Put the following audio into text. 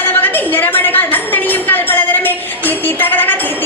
കിന്നരമഴകാൽ നന്ദനിയും കാൽ പലതരമേ തീ തകതക തീ.